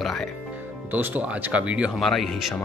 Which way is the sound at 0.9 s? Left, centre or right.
Right.